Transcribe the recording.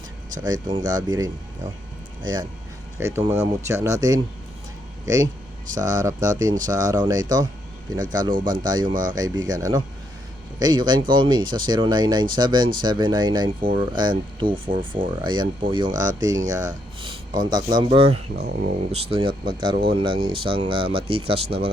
Saka itong gabi rin, no? Ayan. Saka itong mga mutya natin. Okay? Sa harap natin sa araw na ito, pinagkalooban tayo, mga kaibigan, ano? Okay, you can call me sa 0997-7994 and 244. Ayan po yung ating contact number, no? Kung gusto niyo at magkaroon ng isang matikas na mga